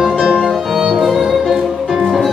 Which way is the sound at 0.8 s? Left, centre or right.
Centre.